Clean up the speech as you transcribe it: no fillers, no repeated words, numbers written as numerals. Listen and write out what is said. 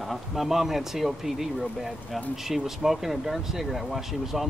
My mom had COPD real bad, and she was smoking a darn cigarette while she was on